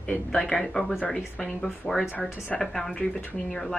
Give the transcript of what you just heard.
Like I was already explaining before, it's hard to set a boundary between your life.